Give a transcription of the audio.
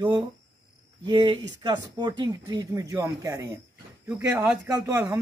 जो ये इसका सपोर्टिंग ट्रीटमेंट जो हम कह रहे हैं, क्योंकि आजकल तो।